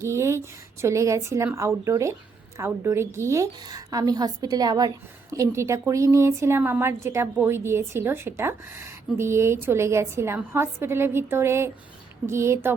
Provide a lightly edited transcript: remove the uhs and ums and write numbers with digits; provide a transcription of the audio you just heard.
গিয়েই চলে গেছিলাম আউটডোরে। আউটডোরে গিয়ে আমি হসপিটালে আবার এন্ট্রিটা করিয়ে নিয়েছিলাম, আমার যেটা বই দিয়েছিল সেটা দিয়েই চলে গেছিলাম হসপিটালের ভিতরে। গিয়ে তো।